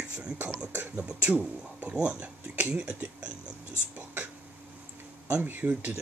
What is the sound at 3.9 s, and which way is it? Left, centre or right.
Speech, right.